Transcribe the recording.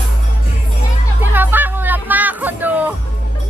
พี่มาปังเลือนมากคนดู